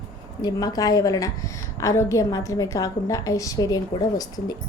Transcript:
నిమ్మకాయ వలన ఆరోగ్యం మాత్రమే కాకుండా ఐశ్వర్యం కూడా వస్తుంది.